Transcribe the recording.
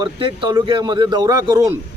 प्रत्येक तालुक्यामध्ये दौरा करून.